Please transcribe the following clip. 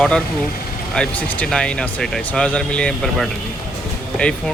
Waterproof, IP69 আছে এটাই, 6000 মিলি empire battery. এই ফোন।